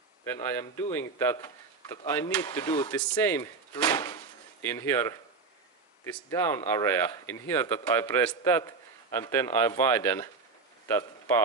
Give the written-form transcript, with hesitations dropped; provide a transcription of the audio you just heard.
When I am doing that, that I need to do the same trick in here, this down area in here, that I press that and then I widen that part.